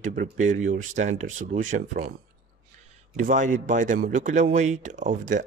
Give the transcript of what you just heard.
To prepare your standard solution from, divided by the molecular weight of the